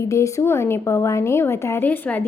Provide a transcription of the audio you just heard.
દેશું અને પૌવાને વધારે સ્વાદિષ્ટ.